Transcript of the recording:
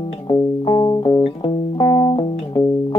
(no speech)